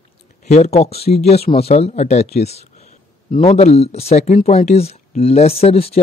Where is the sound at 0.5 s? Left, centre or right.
Left.